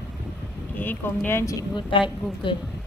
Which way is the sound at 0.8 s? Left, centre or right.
Left.